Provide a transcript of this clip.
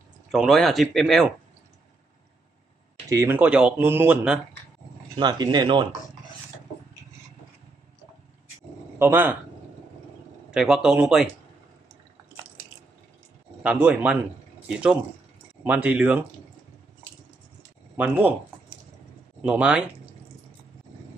250 ml สีมันก็จะออกนวลๆนะ น่ากินแน่นอน ต่อมา ใส่ฟักทองลงไป ตามด้วยมันสีส้ม มันสีเหลือง มันม่วง หน่อไม้